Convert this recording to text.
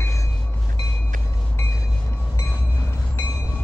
(no speech)